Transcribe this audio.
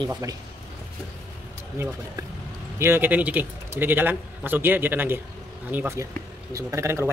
Ni valve balik. Ni valve balik. Dia kereta ni jiking. Bila dia jalan, masuk gear, dia tenang gear. Ha, ni valve dia. Ni semua. Kadang-kadang kalau